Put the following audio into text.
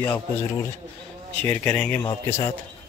आपको ज़रूर शेयर करेंगे हम आपके साथ।